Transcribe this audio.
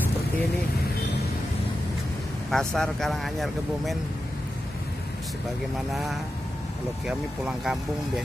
Seperti ini Pasar Karanganyar Kebumen. Sebagaimana kalau kami pulang kampung.